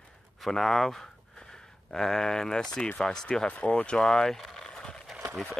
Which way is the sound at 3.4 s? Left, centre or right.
Left.